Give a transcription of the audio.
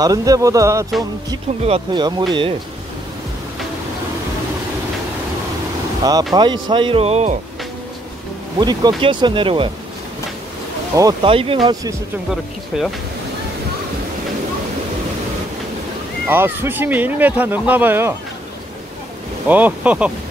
다른 데보다 좀 깊은 것 같아요, 물이. 아, 바위 사이로 물이 꺾여서 내려와요. 다이빙 할 수 있을 정도로 깊어요. 아, 수심이 1m 넘나 봐요.